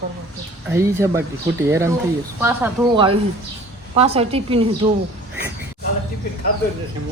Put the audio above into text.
હા, ઈ છે, બાકી ખોટી હેરાન થઈ જશે. પાછા ધોવા આવી, પાછા ટિફિન ધોવું. ટિફિન ખાધું જ નથી.